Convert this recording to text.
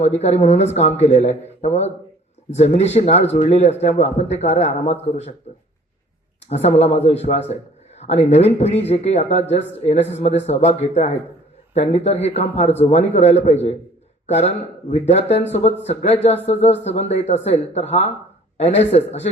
अधिकारी म्हणूनच काम केलेलं आहे. त्यामुळं जमिनीशी नाळ जुळलेली असल्यामुळे आपण ते कार्य आरामात करू शकतो, असा मला माझा विश्वास आहे. आणि नवीन पिढी जे काही आता जस्ट NSSमध्ये सहभाग घेत आहेत, त्यांनी तर हे काम फार जोमाने करायला पाहिजे, कारण विद्यार्थ्यांसोबत सगळ्यात जास्त जर संबंध येत असेल तर हा NSS असे.